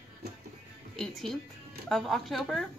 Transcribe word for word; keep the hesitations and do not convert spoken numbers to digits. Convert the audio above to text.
eighteenth of October.